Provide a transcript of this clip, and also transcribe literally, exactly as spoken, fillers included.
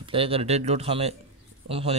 तो अगर dead load हमें।